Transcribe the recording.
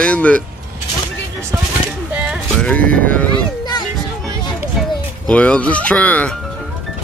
End it. Don't forget your celebration, Dad. There you go. Well, just try.